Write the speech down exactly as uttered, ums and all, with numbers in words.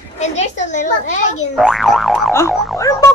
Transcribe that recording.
And there's a little egg inside. Ah, ano ba?